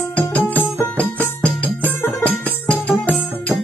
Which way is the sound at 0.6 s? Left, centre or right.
Left.